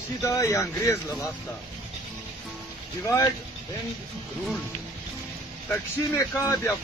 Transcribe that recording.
ده یا انګریز له وخته. Divide and rule، تقسیم کا بیا.